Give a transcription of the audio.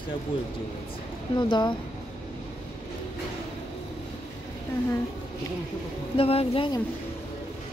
Обоев делается. Ну да. Угу. Пойдем еще посмотрим. Давай глянем.